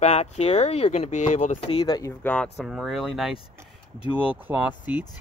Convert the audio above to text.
Back here, you're going to be able to see that you've got some really nice dual cloth seats.